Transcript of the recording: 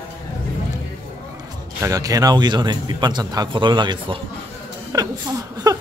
자기가 개 나오기 전에 밑반찬 다 거덜나겠어.